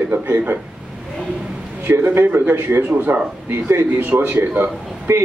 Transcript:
的 paper，写的 paper 在学术上，你对你所写的必。